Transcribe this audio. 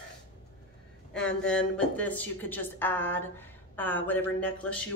And then with this, you could just add whatever necklace you